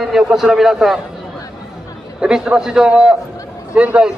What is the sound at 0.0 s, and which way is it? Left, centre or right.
A man's voice, centre.